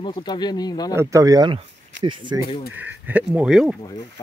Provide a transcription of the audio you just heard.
Com o Tavianinho lá na... É o Taviano. Ele morreu, né? Morreu? Morreu.